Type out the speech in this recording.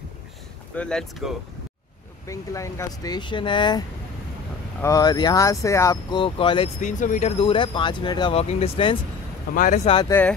तो let's go. Pink line का station है और यहाँ से आपको कॉलेज 300 मीटर दूर है, 5 मिनट का वॉकिंग डिस्टेंस। हमारे साथ है।